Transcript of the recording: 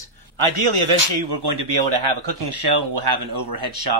Ideally, eventually, we're going to be able to have a cooking show and we'll have an overhead shot.